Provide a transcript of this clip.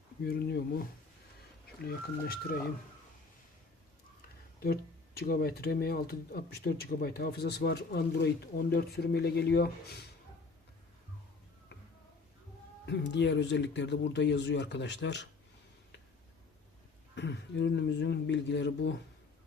Görünüyor mu? Şöyle yakınlaştırayım. 4 GB RAM'i, 64 GB hafızası var. Android 14 sürümüyle geliyor. Diğer özellikleri de burada yazıyor arkadaşlar. Ürünümüzün bilgileri bu.